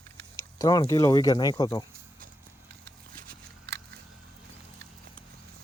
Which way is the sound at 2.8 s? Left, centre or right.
Right.